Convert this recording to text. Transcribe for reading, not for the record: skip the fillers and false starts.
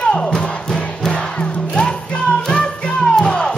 Let's go, let's go!